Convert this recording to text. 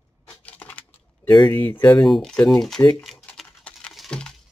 3776.